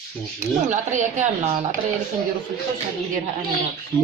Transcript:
المهم العطريه كاملة، العطريه اللي كنديرو في الحوت غادي نديرها أنا دابا.